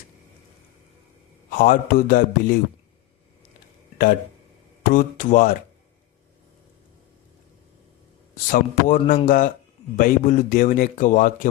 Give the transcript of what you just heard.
Hard to the believe the truth war. సంపూర్ణంగా Bible దేవుని యొక్క వాక్యం.